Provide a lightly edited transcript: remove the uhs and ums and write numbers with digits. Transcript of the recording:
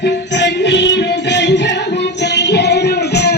పన్నీరు గంధము పొయ్యరుగా.